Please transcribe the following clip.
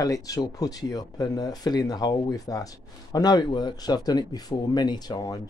Pellets or putty up and filling the hole with that. I know it works, I've done it before many times.